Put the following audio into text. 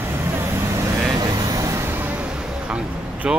네, 이제 강조.